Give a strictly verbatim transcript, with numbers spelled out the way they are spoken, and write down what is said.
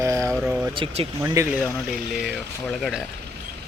ಅವರು ಚಿಕ್ಕ ಚಿಕ್ಕ ಮಂಡಿಗಳಿದಾವೆ ನೋಡಿ ಇಲ್ಲಿ ಒಳಗಡೆ.